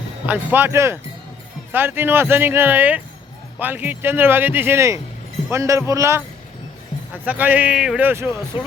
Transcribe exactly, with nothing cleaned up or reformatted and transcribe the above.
आणि पहाट साडेतीन वाजता निघणार आहे पालखी चंद्रभागे दिशेने पंढरपूरला. आणि सकाळी व्हिडिओ शो सोडू.